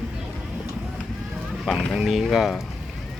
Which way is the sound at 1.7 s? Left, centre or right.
Centre.